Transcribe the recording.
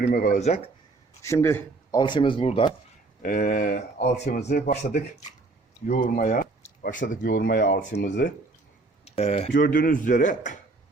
Bölümü kalacak. Şimdi alçımız burada. Alçımızı başladık yoğurmaya. Başladık yoğurmaya alçımızı. Gördüğünüz üzere.